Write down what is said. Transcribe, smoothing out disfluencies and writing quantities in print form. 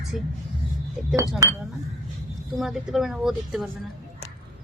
দেখতে পাচ্ছ না তোমরা? না, তোমরা দেখতে পারবে না, ও দেখতে পারবে না।